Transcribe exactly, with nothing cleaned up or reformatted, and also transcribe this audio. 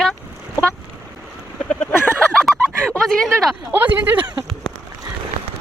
오빠. 오빠 지금 힘들다. 오빠 지금 힘들다.